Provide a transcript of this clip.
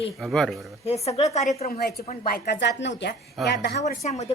बरं बरं बरं. हे सगळं कार्यक्रम व्हायचे, पण बायका जात नव्हत्या. त्या 10 वर्षामध्ये.